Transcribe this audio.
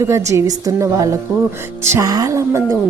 జీవిస్తున్న వాళ్ళకు చాలా మంది.